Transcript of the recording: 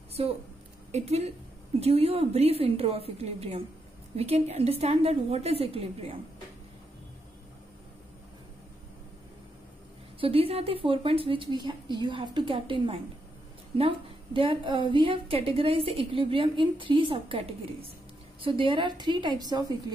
So it will give you a brief intro of equilibrium. We can understand that what is equilibrium. So these are the 4 points which you have to keep in mind. Now there we have categorized the equilibrium in three subcategories. So there are three types of equilibrium.